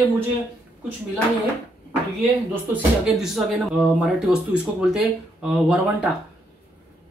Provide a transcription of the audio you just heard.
मुझे कुछ मिला नहीं है। तो ये दोस्तों, see again, this is again Marathi वस्तु, इसको बोलते हैं वरवंटा।